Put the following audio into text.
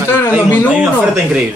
En el 2001. Hay una oferta increíble.